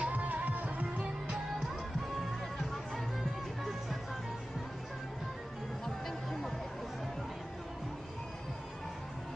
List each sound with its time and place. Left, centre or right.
0.0 s music: right
5.9 s music: centre